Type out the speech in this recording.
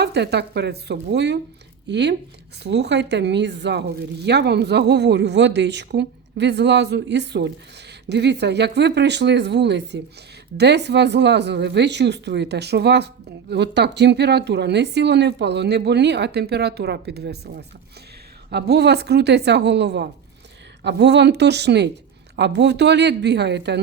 Ставте так перед собою і слухайте мій заговір. Я вам заговорю водичку від зглазу і соль. Дивіться, як ви прийшли з вулиці, десь вас зглазили, ви чувствуєте, що у вас от так температура не сіло, не впало, не больні, а температура підвисилася. Або у вас крутиться голова, або вам тошнить, або в туалет бігаєте.